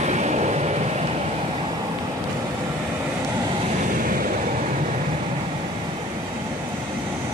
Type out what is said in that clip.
(no speech)